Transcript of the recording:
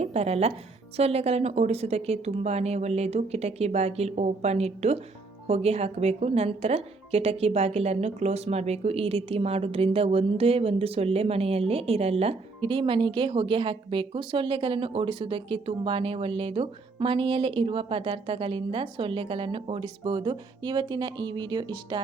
ಬರಲ್ಲ. ಸೊಳ್ಳೆಗಳನ್ನು ಓಡಿಸೋದಕ್ಕೆ ತುಂಬಾ ಒಳ್ಳೆಯದು. ಕಿಟಕಿ ಬಾಗಿಲು ಓಪನ್ ಇಟ್ಟು ಹೊಗೆ ಹಾಕಬೇಕು, ನಂತರ ಕಿಟಕಿ ಬಾಗಿಲನ್ನು ಕ್ಲೋಸ್ ಮಾಡಬೇಕು. ಈ ರೀತಿ ಮಾಡೋದ್ರಿಂದ ಒಂದೇ ಒಂದು ಸೊಳ್ಳೆ ಮನೆಯಲ್ಲಿ ಇರಲ್ಲ. ಇಡೀ ಮನೆಗೆ ಹೊಗೆ ಹಾಕಬೇಕು. ಸೊಳ್ಳೆಗಳನ್ನು ಓಡಿಸೋದಕ್ಕೆ ತುಂಬಾ ಒಳ್ಳೆಯದು. ಮನೆಯಲ್ಲೇ ಇರುವ ಪದಾರ್ಥಗಳಿಂದ ಸೊಳ್ಳೆಗಳನ್ನು ಓಡಿಸ್ಬೋದು. ಇವತ್ತಿನ ಈ ವಿಡಿಯೋ ಇಷ್ಟ.